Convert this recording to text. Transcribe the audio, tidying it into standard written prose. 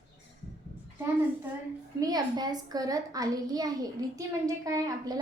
त्यानंतर मी अभ्यास करत आलेली आहे. रीती म्हणजे काय? आपल्याला.